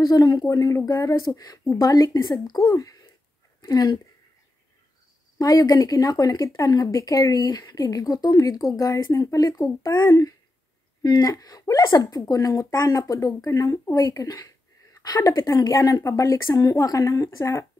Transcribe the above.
So na mo ko ning lugar, so mubalik na sad ko. And maayo gani kinako nakitaan nga bakery kay gigutom gid ko, guys, nang palit kog pan. Na wala sad pud ko nangutana pud og kanang oy kanang dapit ang gianan pabalik sa mua kanang sa.